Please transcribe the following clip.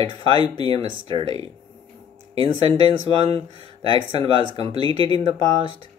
At 5 p.m. yesterday. In sentence 1, the action was completed in the past.